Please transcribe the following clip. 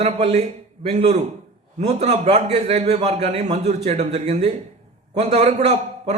మదనపల్లి బెంగళూరు నూతన broad gauge railway మార్గాన్ని మంజూరు చేయడం జరిగింది. కొంతవరకు కూడా.